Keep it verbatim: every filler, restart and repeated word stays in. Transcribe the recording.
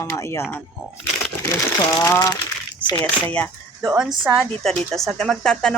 Mga iyan. Oh. Diba? Saya-saya. Doon sa dito dito sa magtatanong.